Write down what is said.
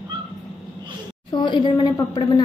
तो इधर मैंने पापड़ बना।